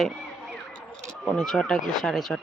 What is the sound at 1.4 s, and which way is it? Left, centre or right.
Speech, centre.